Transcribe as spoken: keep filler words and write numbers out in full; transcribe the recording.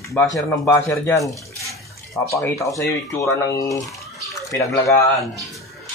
Basher ng basher dyan. Papakita ko sa iyo itsura ng pinaglagaan.